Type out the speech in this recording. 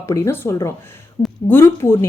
அப்படின்னு சொல்கிறோம். குரு பூர்ணிமா.